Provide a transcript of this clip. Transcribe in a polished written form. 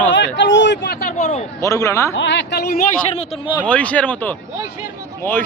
আছে। এককাল ওই মাথার বড়। বড়গুলা না? হ্যাঁ, এককাল ওই মহিষের মতন, মহিষের মতো। মহিষের মতন।